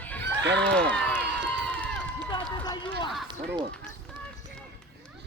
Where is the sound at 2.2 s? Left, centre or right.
Centre.